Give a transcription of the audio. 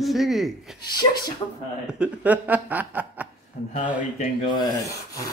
Singing. Shush up. Right. And now we can go ahead.